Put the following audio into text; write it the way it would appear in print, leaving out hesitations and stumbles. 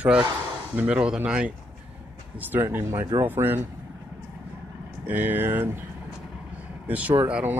Truck in the middle of the night. He's threatening my girlfriend. And in short, I don't